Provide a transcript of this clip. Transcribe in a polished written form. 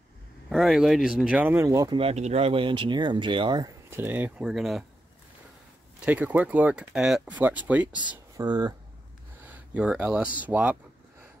All right, ladies and gentlemen, welcome back to the Driveway Engineer. I'm JR. Today we're gonna take a quick look at flex plates for your LS swap.